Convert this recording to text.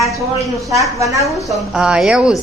આ ચોળીનું શાક બનાવું છું. હા, એવું.